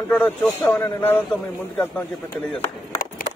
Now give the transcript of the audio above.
ఉంటాడో చూస్తామనే నినాదంతో మేము ముందుకెళ్తామని చెప్పి తెలియజేస్తున్నాం.